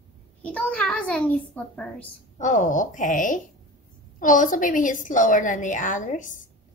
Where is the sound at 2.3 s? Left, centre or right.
Left.